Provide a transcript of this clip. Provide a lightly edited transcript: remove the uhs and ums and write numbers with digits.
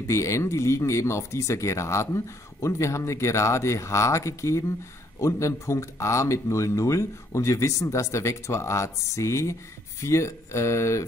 BN, die liegen eben auf dieser Geraden und wir haben eine Gerade H gegeben und einen Punkt A mit 0, 0 und wir wissen, dass der Vektor AC 4,